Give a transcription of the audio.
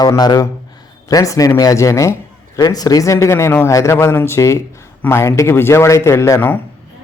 ఉన్నారు? ఫ్రెండ్స్, నేను మీ అజయ్ని. ఫ్రెండ్స్, రీసెంట్గా నేను హైదరాబాద్ నుంచి మా ఇంటికి విజయవాడ అయితే వెళ్ళాను.